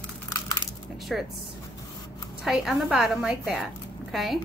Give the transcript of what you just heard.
Make sure it's tight on the bottom like that, okay?